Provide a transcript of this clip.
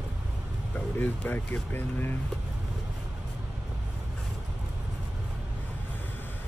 Throw this back up in there.